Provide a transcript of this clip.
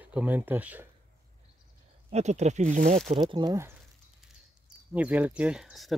Komentarz. A tu trafiliśmy akurat na niewielkie